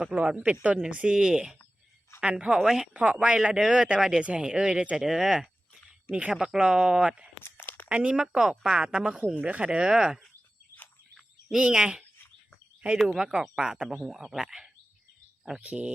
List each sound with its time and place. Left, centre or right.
0.0 s speech: right
2.6 s speech: centre
2.9 s speech: right; by 5.5 s centre
6.1 s speech: right
6.3 s speech: centre
7.5 s a sound: left
7.9 s speech: right
8.4 s speech: centre
9.3 s speech: right
11.5 s speech: centre
13.1 s speech: centre